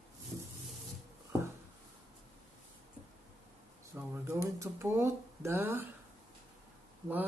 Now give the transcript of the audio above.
So we're going to put the